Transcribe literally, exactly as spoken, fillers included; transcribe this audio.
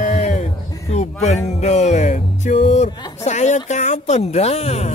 Ku bendol cur. Saya kapan dah?